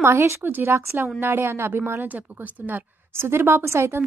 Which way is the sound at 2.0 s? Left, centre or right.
Right.